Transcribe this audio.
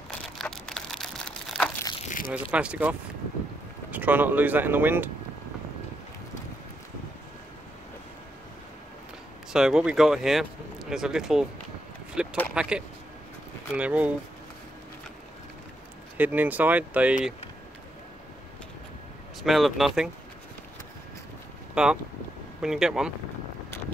There's a plastic off. Let's try not to lose that in the wind. So what we got here is a little flip top packet, and they're all hidden inside. They smell of nothing, but when you get one,